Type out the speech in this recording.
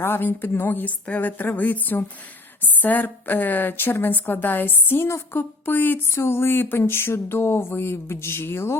Травень під ноги стеле травицю, червень складає сіно в копицю, липень чудовий бджілок.